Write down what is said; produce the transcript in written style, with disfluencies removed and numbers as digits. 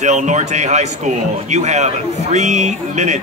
Del Norte High School. You have 3 minutes.